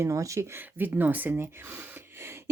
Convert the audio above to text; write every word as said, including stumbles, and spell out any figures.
Жіночі відносини.